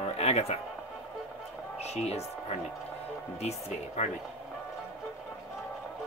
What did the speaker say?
Agatha. She is, pardon me, this way, pardon me.